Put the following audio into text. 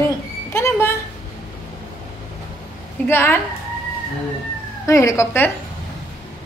Kana ba? Higaan? Ay, helicopter?